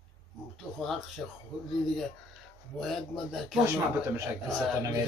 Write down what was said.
تو خو حقش خوردی دیگه. باید من در باش، من بتمش یک دو سه تا.